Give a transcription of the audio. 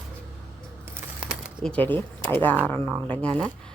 ഈ ചെടി ഇത് 6 എണ്ണം ഉണ്ട്. ഞാൻ.